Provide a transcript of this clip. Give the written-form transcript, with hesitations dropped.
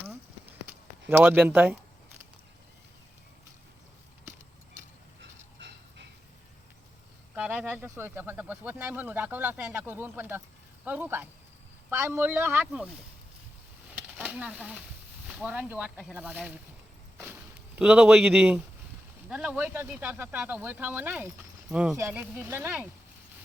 गावात बेनताय. करायचं तर सोयचं, पण तर बसवत नाही म्हणून दाखवलं असतं यांना करून, पण तर करू काय? पाय मोडलं, हात मोडले, करणार काय? पोरांची वाट कशाला बघायला होती? तुझं आता वय किती? जरला वय तर विचार आता वय ठावं नाही. शालेत गिरलं नाही.